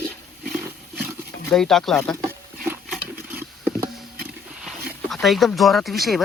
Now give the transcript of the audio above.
दही टाकलं आता. आता एकदम जोरात विषय.